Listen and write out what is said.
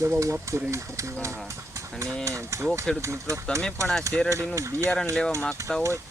દવાઓ આપતી રહેવી પડતી હોય. હા. અને જો ખેડૂત મિત્રો, તમે પણ આ શેરડીનું બિયારણ લેવા માંગતા હોય.